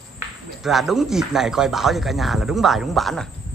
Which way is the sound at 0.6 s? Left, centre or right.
Centre.